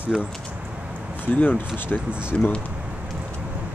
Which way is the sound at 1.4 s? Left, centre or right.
Left.